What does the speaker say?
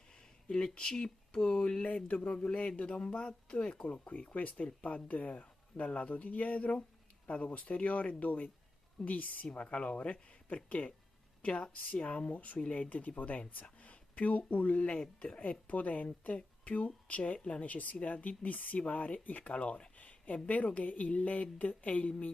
Il chip, il LED, proprio LED da 1 watt, eccolo qui. Questo è il pad dal lato di dietro, lato posteriore, dove dissipa calore, perché già siamo sui LED di potenza. Più un LED è potente, più c'è la necessità di dissipare il calore. È vero che il LED è il migliore.